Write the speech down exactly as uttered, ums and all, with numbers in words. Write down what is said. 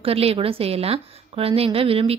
குக்கர்லேயே கூட செய்யலாம். குழந்தைங்க விரும்பி.